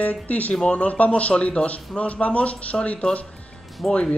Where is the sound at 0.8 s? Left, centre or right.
Left.